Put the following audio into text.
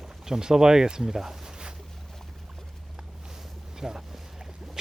좀 써봐야겠습니다. 자,